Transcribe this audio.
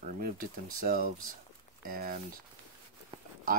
removed it themselves, and I